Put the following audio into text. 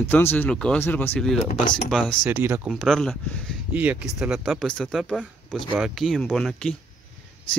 Entonces lo que va a hacer va a ser ir a comprarla. Y aquí está la tapa, esta tapa pues va aquí, embona aquí. Sí.